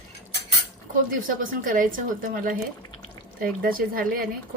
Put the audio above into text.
खूप दिवसापासून करायचं होतं मला हे, तर एकदाचे झाले आणि खूप.